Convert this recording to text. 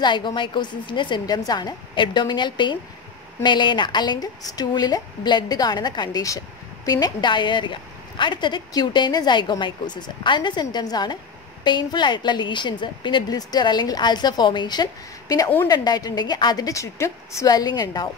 സൈഗോമൈക്കോസിസിൻ്റെ symptoms ആണ് abdominal pain, melaena അല്ലെങ്കിൽ സ്റ്റൂളിൽ blood കാണുന്ന കണ്ടീഷൻ, പിന്നെ ഡയേറിയ. അടുത്തത് ക്യൂട്ടേനിയസ് സൈഗോമൈക്കോസിസ്. അതിൻ്റെ സിംറ്റംസ് ആണ് പെയിൻഫുൾ ആയിട്ടുള്ള ലീഷൻസ്, പിന്നെ ബ്ലിസ്റ്റർ അല്ലെങ്കിൽ അൾസർ ഫോർമേഷൻ, പിന്നെ ഊണ്ടുണ്ടായിട്ടുണ്ടെങ്കിൽ അതിൻ്റെ ചുറ്റും സ്വെല്ലിംഗ് ഉണ്ടാവും.